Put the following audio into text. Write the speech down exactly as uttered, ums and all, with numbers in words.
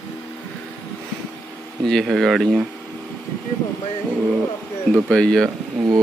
ये है गाड़ियाँ, वो दोपहिया वो।